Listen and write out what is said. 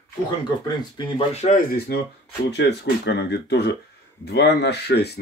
Кухонка, в принципе, небольшая здесь, но получается сколько она где-то тоже 2 на 6.